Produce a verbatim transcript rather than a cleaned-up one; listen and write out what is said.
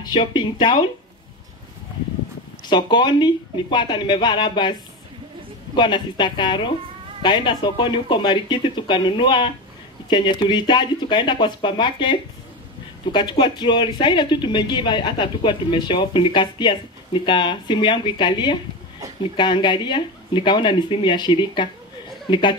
Shopping town, sokoni, nilikuwa hata nimevaa rabas, nilikuwa na Sister Caro, kaenda sokoni huko Marikiti tukanunua chenye tulihitaji, tukaenda kwa supermarket tukachukua trolley. Saa ile tu tumeingia hata tukuwa tumeshop, nikasikia nika simu yangu ikalia, nikaangalia, nikaona ni simu ya shirika, nika.